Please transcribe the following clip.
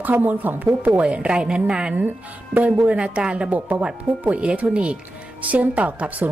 ข้อมูลของผู้ป่วยรายนั้นๆ โดยบูรณาการระบบประวัติผู้ป่วยอิเล็กทรอนิกส์ เชื่อมต่อกับศูนย์